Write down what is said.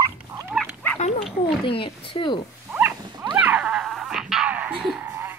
I'm holding it too.